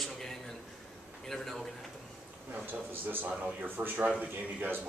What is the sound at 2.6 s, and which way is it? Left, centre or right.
A man's voice, right.